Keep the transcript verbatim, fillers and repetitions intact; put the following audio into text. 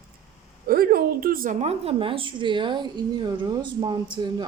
Öyle olduğu zaman hemen şuraya iniyoruz. Mantığını.